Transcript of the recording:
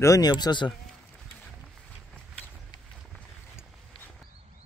런이 없어서.